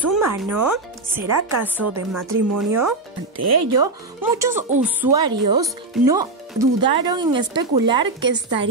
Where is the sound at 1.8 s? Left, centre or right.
Right.